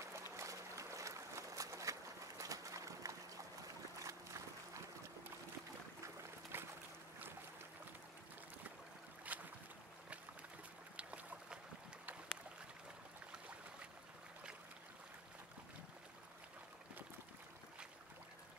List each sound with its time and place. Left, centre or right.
0.0 s a sound: right
4.0 s boat: right
6.5 s boat: right
9.3 s boat: centre
11.0 s boat: centre